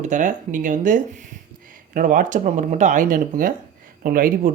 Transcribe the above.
தரேன். நீங்கள் வந்து என்னோடய வாட்ஸ்அப் நம்பருக்கு மட்டும் ஆயின்னு அனுப்புங்க. நான் உங்களுக்கு ஐடி போட்டு.